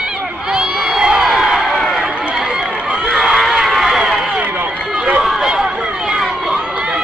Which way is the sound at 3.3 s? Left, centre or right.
Centre.